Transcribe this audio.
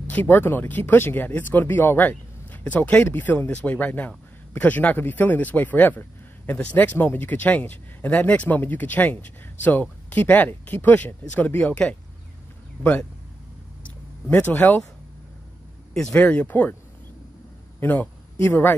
Keep working on it. Keep pushing at it. It's going to be all right. It's okay to be feeling this way right now because you're not going to be feeling this way forever. And this next moment you could change. And that next moment you could change. So keep at it. Keep pushing. It's going to be okay. But mental health is very important. You know, even right